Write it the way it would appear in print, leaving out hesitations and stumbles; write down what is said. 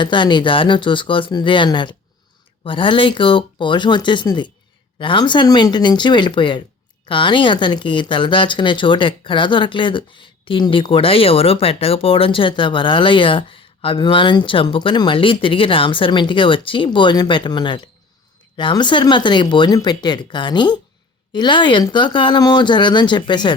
నీ దారి నువ్వు చూసుకోవాల్సిందే అన్నాడు. వరాలయ్యకు పౌరుషం వచ్చేసింది. రామశర్మ ఇంటి నుంచి వెళ్ళిపోయాడు. కానీ అతనికి తలదాచుకునే చోటు ఎక్కడా దొరకలేదు. తిండి కూడా ఎవరూ పెట్టకపోవడం చేత వరాలయ్య అభిమానం చంపుకొని మళ్ళీ తిరిగి రామశర్మ ఇంటికి వచ్చి భోజనం పెట్టమన్నాడు. రామశర్మ అతనికి భోజనం పెట్టాడు. కానీ ఇలా ఎంతో కాలమో జరగదని చెప్పేశాడు.